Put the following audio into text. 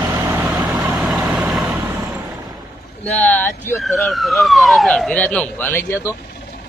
એટલે આ ચિયો ખરળ ખરળ કરે છે, અડધી રાતનો ઊંઘવા નહીં ગયા તો.